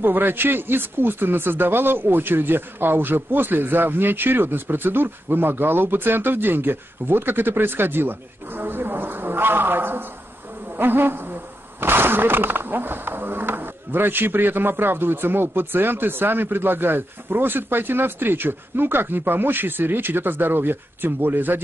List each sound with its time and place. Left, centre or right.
0.0 s speech: right
10.8 s insect: right
11.8 s speech: right